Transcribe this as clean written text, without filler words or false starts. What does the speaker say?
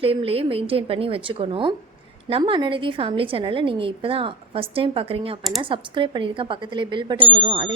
ஃப்ளேம்லேயே மெயின்டைன் பண்ணி வச்சுக்கணும். நம்ம அன்னநிதி ஃபேமிலி சேனலை நீங்கள் இப்போ தான் ஃபஸ்ட் டைம் பார்க்குறீங்க அப்படின்னா சப்ஸ்கிரைப் பண்ணியிருக்கேன். பக்கத்துலேயே பெல் பட்டன் வரும், அதை